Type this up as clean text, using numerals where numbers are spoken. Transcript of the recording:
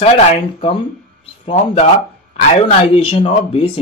Oxide ion comes from the ionization of base.